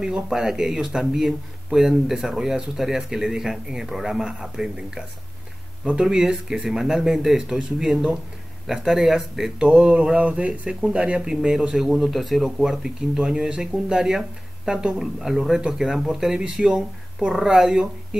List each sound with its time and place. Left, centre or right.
0.0 s speech: centre
9.6 s speech: centre